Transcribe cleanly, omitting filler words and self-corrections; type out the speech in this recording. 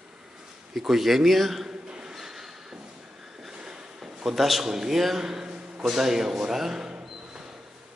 Οικογένεια, κοντά σχολεία, κοντά η αγορά.